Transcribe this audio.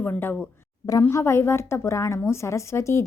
ఉండవు. బ్రహ్మవైవర్త పురాణము సరస్వతీ.